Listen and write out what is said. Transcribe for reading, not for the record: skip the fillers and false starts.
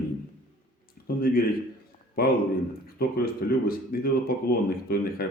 Хто не вірить Павлові, хто користолюбець, ідолопоклонник, той нехай.